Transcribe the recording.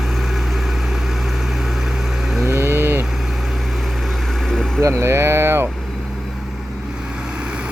นี่ ปูนเปื้อนแล้ว